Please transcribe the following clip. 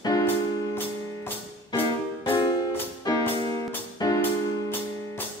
(no speech)